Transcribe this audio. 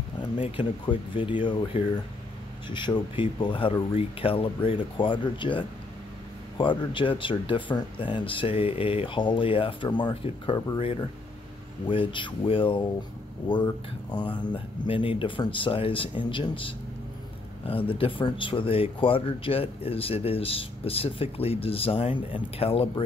I'm making a quick video here to show people how to recalibrate a Quadrajet. Quadrajets are different than, say, a Holley aftermarket carburetor, which will work on many different size engines. The difference with a Quadrajet is it is specifically designed and calibrated.